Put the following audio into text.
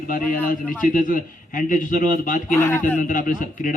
बारे याला निश्चितच हँडलेच्या सर्वात बाद केला आणि त्यानंतर आपले क्रीडा.